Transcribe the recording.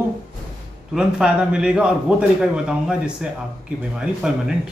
तुरंत फ़ायदा मिलेगा और वो तरीका भी बताऊंगा जिससे आपकी बीमारी परमानेंट।